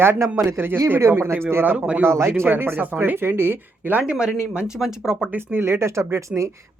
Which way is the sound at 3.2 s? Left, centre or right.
Right.